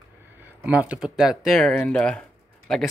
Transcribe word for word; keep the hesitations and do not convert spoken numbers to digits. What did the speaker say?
I'm gonna have to put that there, and uh, like I